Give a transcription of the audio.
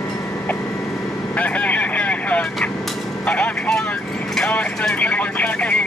This is I have for power station, we're checking.